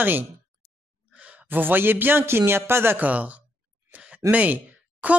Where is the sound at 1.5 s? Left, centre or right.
Right.